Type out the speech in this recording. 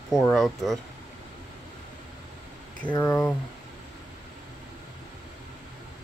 Pour out the Karo.